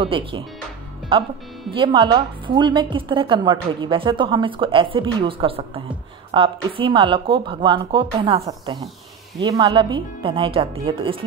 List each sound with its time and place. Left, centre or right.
0.0 s a woman's voice: right